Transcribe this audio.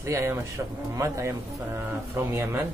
I am Ashraf Muhammad. I am from Yemen.